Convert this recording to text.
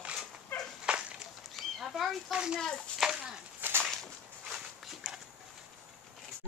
I've already told him that 4 times.